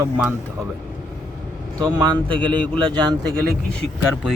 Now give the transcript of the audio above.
মানতে হবে। তো মানতে গেলে, এগুলা জানতে গেলে কি শিক্ষার প্রয়োজন।